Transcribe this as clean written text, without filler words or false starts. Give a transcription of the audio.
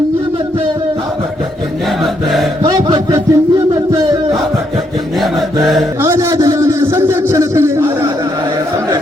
നിയമത്തെ, കാപ്പറ്റത്തിൻ നിയമത്തെ, ആരാധനാലയ സംരക്ഷണത്തിന്.